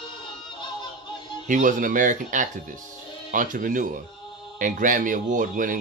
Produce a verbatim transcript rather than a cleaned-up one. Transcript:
He was an American activist, entrepreneur, and Grammy Award-winning.